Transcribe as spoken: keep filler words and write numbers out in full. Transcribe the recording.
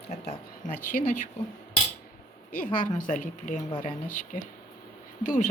Отак, начиночку. І гарно заліплюємо варенички. Дуже.